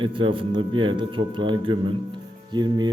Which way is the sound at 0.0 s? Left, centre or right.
Right.